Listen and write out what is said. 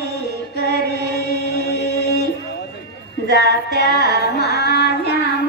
करी जात्या माझ्या.